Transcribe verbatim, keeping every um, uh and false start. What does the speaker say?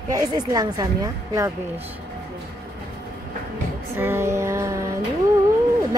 Ja, es ist langsam, ja, glaube ich. Ayan. Woohoo!